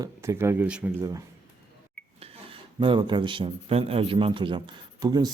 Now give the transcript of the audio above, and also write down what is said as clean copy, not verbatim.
Tekrar görüşmek üzere. Merhaba kardeşlerim, ben Ercüment Hocam. Bugün